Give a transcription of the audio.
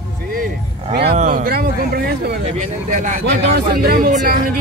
Sí. Mira, por gramo compran eso, ¿verdad? Que vienen de la, ¿Cuánto hace un gramo la anguila?